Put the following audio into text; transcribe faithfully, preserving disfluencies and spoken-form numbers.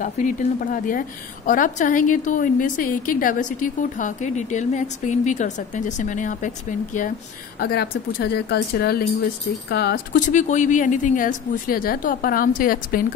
काफ़ी डिटेल में पढ़ा दिया है। और आप चाहेंगे तो इनमें से एक एक डाइवर्सिटी को उठा के डिटेल में एक्सप्लेन भी कर सकते हैं, जैसे मैंने यहाँ पे एक्सप्लेन किया है। अगर आपसे पूछा जाए cultural, linguistic, cast, कुछ भी, कोई भी एनीथिंग एल्स पूछ लिया जाए तो आप आराम से एक्सप्लेन।